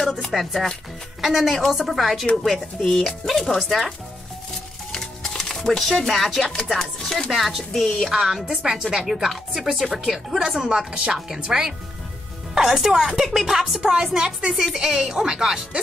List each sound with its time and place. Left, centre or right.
0.3 s speech: centre
4.9 s music: centre
6.0 s speech: centre
6.7 s music: centre
7.3 s speech: centre
8.1 s a woman's voice: centre
13.7 s a woman's voice: right